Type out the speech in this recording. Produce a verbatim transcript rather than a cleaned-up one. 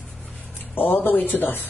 All the way to the